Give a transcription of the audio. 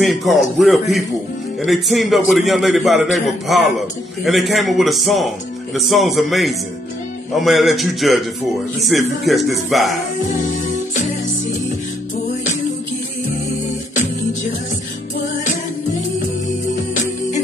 Team called Real People, and they teamed up with a young lady by the name of Paula, and they came up with a song, and the song's amazing. I'm gonna let you judge it for it. Let's see if you catch this vibe. Boy, you give me just what I need.